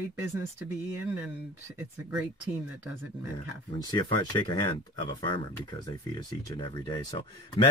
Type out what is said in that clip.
Business to be in, and it's a great team that does it in Metcalfe. When you see a farm, shake a hand of a farmer, because they feed us each and every day. So.